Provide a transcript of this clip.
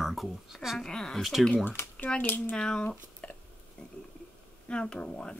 Cool. Dragon, there's two more. Dragon now number 1.